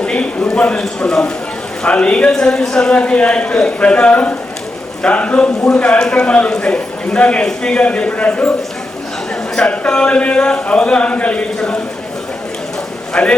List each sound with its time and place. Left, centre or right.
0.0 s a man's voice: centre
9.6 s a man's voice: centre
13.2 s speech: centre